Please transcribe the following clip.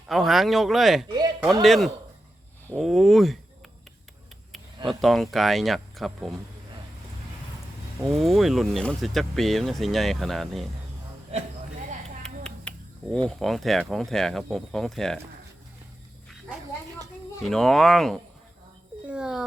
เอาหางยกเลยพ้นดิน โอ้ย ปลาตองกายหยักครับผม โอ้ยรุ่นนี้มันสิจักปีมันสิใหญ่ขนาดนี้ โอ้ของแท้ของแท้ครับผมของแท้ พี่น้อง